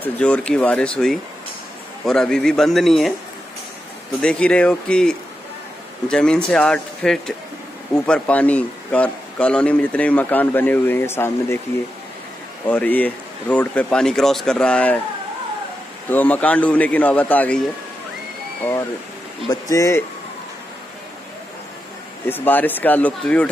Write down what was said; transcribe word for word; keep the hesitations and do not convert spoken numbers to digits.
जोर की बारिश हुई और अभी भी बंद नहीं है। तो देख ही रहे हो कि ज़मीन से आठ फीट ऊपर पानी का कॉलोनी में जितने भी मकान बने हुए हैं, सामने देखिए, और ये रोड पे पानी क्रॉस कर रहा है, तो मकान डूबने की नौबत आ गई है। और बच्चे इस बारिश का लुत्फ़ भी उठा।